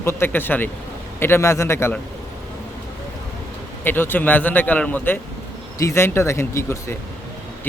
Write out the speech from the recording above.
প্রত্যেকটা শাড়ি। এটা magenta colour, এটা হচ্ছে ম্যাজেন্টা কালারের মধ্যে। ডিজাইনটা দেখেন কি করছে।